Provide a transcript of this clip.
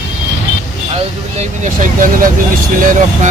আউযুবিল্লাহি মিনাশ শাইতানির রাজিম, বিসমিল্লাহির।